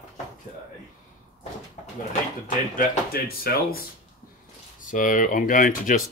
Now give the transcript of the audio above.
Okay, I've got to heat the dead cells. So I'm going to just